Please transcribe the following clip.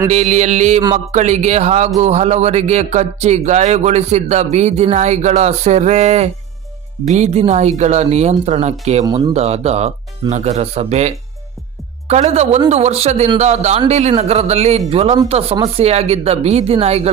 ದಾಂಡೇಲಿಯಲ್ಲಿ ಮಕ್ಕಳಿಗೆ ಹಾಗೂ ಹಲವರಿಗೆ ಕಚ್ಚಿ ಗಾಯಗೊಳಿಸಿದ್ದ ಬೀದಿ ನಾಯಿಗಳ ಸೆರೆ. ಬೀದಿ ನಾಯಿಗಳ ನಿಯಂತ್ರಣಕ್ಕೆ ಮುಂದಾದ ನಗರಸಭೆ. ಕಳೆದ ಒಂದು ವರ್ಷದಿಂದ ದಾಂಡೇಲಿ ನಗರದಲ್ಲಿ ಜ್ವಲಂತ ಸಮಸ್ಯೆಯಾಗಿದ್ದ ಬೀದಿ ನಾಯಿಗಳ.